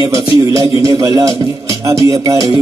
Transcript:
Never feel like you never loved me. I'll be a part of you.